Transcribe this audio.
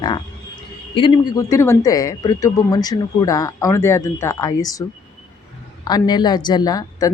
ಈಗ ನಿಮಗೆ ಗೊತ್ತಿರುವಂತೆ ಪ್ರತಿಯೊಬ್ಬ ಮನುಷ್ಯನೂ ಕೂಡ ಅವನದೇ ಆದಂಥ ಆಯಸ್ಸು, ಆ ನೆಲ ಜಲ.